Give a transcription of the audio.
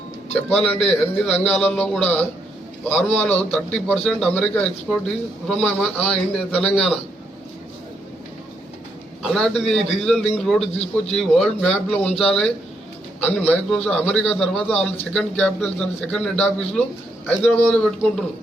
చెప్పాలంటే అన్ని రంగాలలో కూడా ఫార్మాలో 30% America export is from India, Telangana. అలాంటిది regional ring road తీసుకొచ్చి వరల్డ్ మ్యాప్లో ఉంచాలి అని మైక్రోసాఫ్ట్ అమెరికా తర్వాత వాళ్ళు second capital, second head ఆఫీసులు హైదరాబాద్లో పెట్టుకుంటారు.